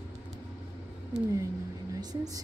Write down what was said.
Yeah, I know you're nice and